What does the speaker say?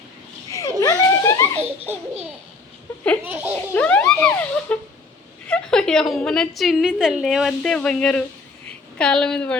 అమ్మ నా చిన్ని తల్లి, వద్దే బంగారు, కాళ్ళ మీద.